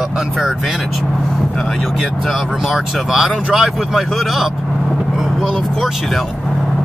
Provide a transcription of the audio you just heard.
Unfair advantage. You'll get remarks of, I don't drive with my hood up. Well, of course you don't.